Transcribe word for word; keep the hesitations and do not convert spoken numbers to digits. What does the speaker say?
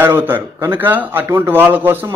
తయారవుతారు. కనుక అటువంటి వాళ్ళ కోసం.